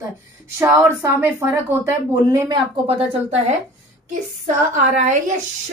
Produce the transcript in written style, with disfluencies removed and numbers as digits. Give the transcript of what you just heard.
श और सा में फर्क होता है, बोलने में आपको पता चलता है कि स आ रहा है या श।